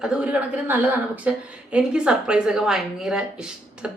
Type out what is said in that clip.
അത് ഒരു കണക്കിന് നല്ലതാണ്. പക്ഷെ എനിക്ക് സർപ്രൈസൊക്കെ ഭയങ്കര ഇഷ്ട.